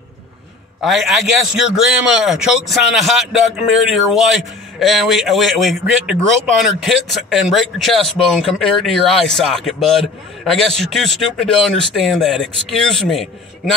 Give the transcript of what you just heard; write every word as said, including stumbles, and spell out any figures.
I, I guess your grandma chokes on a hot dog compared to your wife, and we, we, we get to grope on her tits and break her chest bone compared to your eye socket, bud. I guess you're too stupid to understand that. Excuse me.